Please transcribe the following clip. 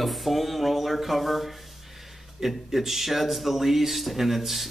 A foam roller cover, it sheds the least and it's